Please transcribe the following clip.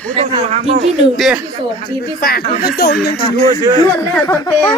นะคะ ทีมที่ 1 ทีมที่ 2 ทีมที่ 3 ทีมที่ 4 นะคะ ล้วนแล้วตั้งแต่